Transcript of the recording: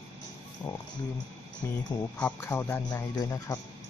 โอ้ลืมมีหูพับเข้าด้านในด้วยนะครับ